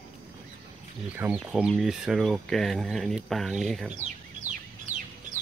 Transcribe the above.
มีคำคมมีสโลแกนนะฮะอันนี้ปางนี้ครับ